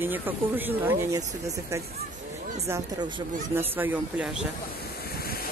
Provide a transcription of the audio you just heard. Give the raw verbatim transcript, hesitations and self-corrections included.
Никакого желания нет сюда заходить. Завтра уже буду на своем пляже.